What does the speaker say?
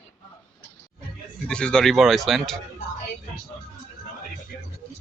This is the river island.